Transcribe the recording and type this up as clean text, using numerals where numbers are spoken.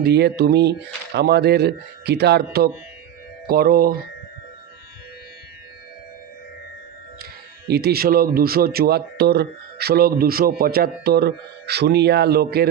দিয়ে তুমি আমাদের কৃতার্থ করো। ইতি শ্লোক 274। শ্লোক 275। শুনিয়া লোকের।